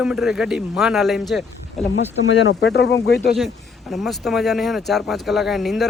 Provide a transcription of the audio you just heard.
Kilometre ગાડી માન હાલે એમ છે. એટલે મસ્ત મજાનો પેટ્રોલ પંપ ગોઈતો છે અને મસ્ત મજાની છે ને 4-5 કલાક અહીં નીંદર.